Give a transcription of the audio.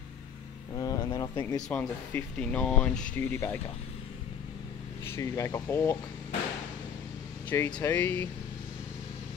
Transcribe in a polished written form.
And then I think this one's a 59 Studebaker. Studebaker Hawk GT.